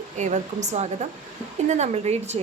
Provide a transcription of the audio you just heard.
ഏവർക്കും സ്വാഗതം. ഇന്ന് നമ്മൾ റീഡ്.